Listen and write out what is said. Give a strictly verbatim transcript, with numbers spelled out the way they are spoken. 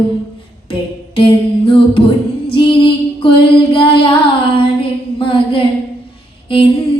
പെട്ടെന്നു പുഞ്ചിരിക്കൊൽകയാണെൻ മകൾ. എൻ.